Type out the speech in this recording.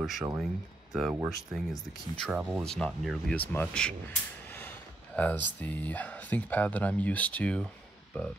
Showing. The worst thing is the key travel is not nearly as much as the ThinkPad that I'm used to, but.